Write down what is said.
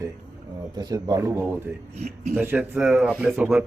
तसेच बाळू भाऊ होते, तसेच आपल्यासोबत.